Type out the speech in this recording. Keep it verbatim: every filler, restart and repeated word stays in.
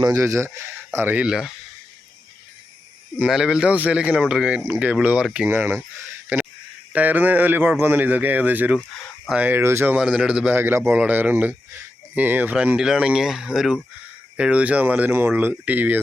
എന്ന് ചോദിച്ചാൽ അറിയില്ല. നിലവിലത്തെ അവസ്ഥയിൽ kilometre cable working ആണ്. പിന്നെ ടയറിന് വലിയ കുഴപ്പമൊന്നുമില്ല. ഇതൊക്കെ ഏകദേശം ഒരു എഴുപത് ശതമാനത്തിന്റെ അടുത്ത് ബാക്കിൽ അപ്പോളോ ടയറുണ്ട്. ഈ ഫ്രണ്ടിലാണെങ്കിൽ ഒരു എഴുപത് ശതമാനത്തിന് മുകളിൽ T V S.